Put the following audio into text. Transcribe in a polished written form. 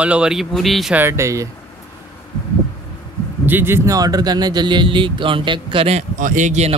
All over की पूरी shirt है ये। जी जिसने ऑर्डर करना है जल्दी जल्दी कांटेक्ट करें। और एक ये।